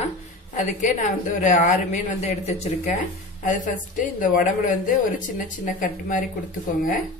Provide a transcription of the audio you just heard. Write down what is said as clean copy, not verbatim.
அதுக்கே நான் வந்து ஒரு 6 மீன் வந்து எடுத்து வச்சிருக்கேன். அது ஃபர்ஸ்ட் இந்த உடம்புல வந்து ஒரு சின்ன சின்ன கட்டு மாதிரி கொடுத்துக்கோங்க.